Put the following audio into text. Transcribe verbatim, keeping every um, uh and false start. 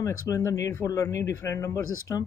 Explain the need for learning different number system.